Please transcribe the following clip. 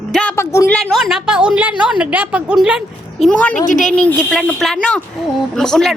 Dapag unlan oh, napa unlan oh, nagdapag unlan. Imuha na jud ning giplano-plano. Oo, Mag-unlan.